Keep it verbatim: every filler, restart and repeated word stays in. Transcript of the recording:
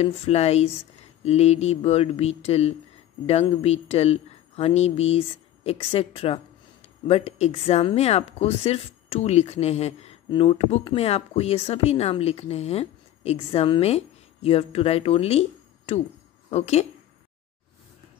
Flies, ladybird beetle, dung beetle, honey bees etcetera. But exam में आपको सिर्फ to लिखने हैं। नोटबुक में आपको ये सभी नाम लिखने हैं। एग्ज़ाम में you have to write only two. Okay.